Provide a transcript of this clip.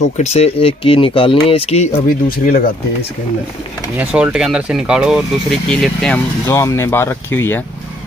Socket से एक की निकालनी है इसकी, अभी दूसरी लगाते हैं इसके अंदर। यह सोल्ट के अंदर से निकालो और दूसरी की लेते हैं हम, जो हमने बाहर रखी हुई है।